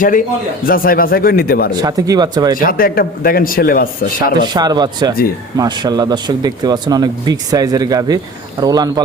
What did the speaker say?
যাচাই বাছাই করে নিতে পারবে। সাথে কি বাচ্চা ভাই এটা? সাথে একটা দেখেন ছেলে বাচ্চা, ষাঁড় বাচ্চা। ষাঁড় বাচ্চা। জি। মাশাআল্লাহ, দর্শক দেখতে পাচ্ছেন অনেক বিগ সাইজের গাভী। আর ওলান।